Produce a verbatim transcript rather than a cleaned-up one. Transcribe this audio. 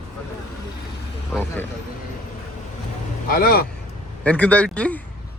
Okay. Hello. എനിക്കെന്താ കിട്ടി?